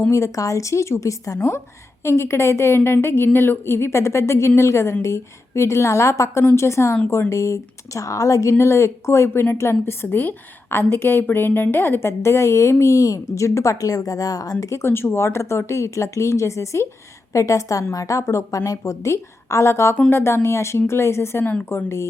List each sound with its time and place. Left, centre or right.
0.1 s a woman's voice: left